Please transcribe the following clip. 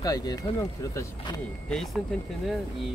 아까 이게 설명드렸다시피 베이슨 텐트는 이